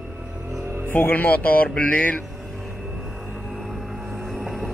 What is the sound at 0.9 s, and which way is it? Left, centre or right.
Speech, left.